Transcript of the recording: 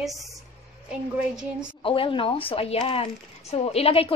Ingredients oil, no? So, ayan. So, ilagay ko.